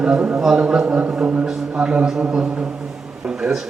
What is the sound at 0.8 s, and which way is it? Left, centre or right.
Speech, right.